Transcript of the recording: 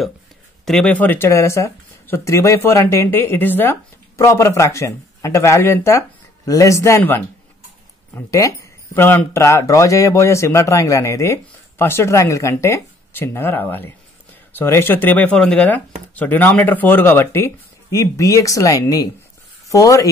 3/4 ఇచ్చాడు కదా sir. So 3/4 అంటే ఏంటి? It is the proper fraction. అంటే వాల్యూ ఎంత? Less than 1. అంటే ఇప్పుడు మనం డ్రా చేయబోయే సిమిలర్ ట్రయాంగిల్ అనేది ఫస్ట్ ట్రయాంగిల్ కంటే చిన్నగా రావాలి. సో రేషియో 3/4 ఉంది కదా. సో డినామినేటర్ 4 కాబట్టి ఈ బిఎక్స్ లైన్ని 4.